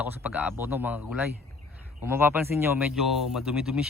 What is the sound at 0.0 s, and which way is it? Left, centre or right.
Speech, centre.